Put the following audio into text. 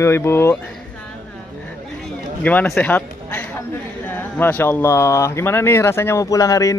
Ibu. Gimana, sehat? Alhamdulillah. Masya Allah. Gimana nih rasanya mau pulang hari ini?